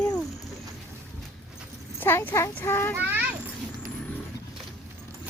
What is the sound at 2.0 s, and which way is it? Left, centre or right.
Speech, left.